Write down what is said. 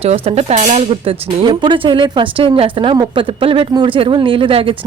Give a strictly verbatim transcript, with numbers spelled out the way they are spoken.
చూస్తుంటే పేలాలు గుర్తొచ్చినాయి. ఎప్పుడు చేయలేదు, ఫస్ట్ ఏం చేస్తున్నా. ముప్పై తిప్పలు పెట్టి మూడు చెరువులు నీళ్లు తాగించిన.